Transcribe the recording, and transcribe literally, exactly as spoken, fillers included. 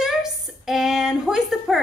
And who is the person?